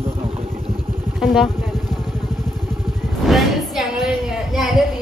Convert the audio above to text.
എന്താ? ഫ്രണ്ട്സ്, ഞങ്ങള് ഞാൻ.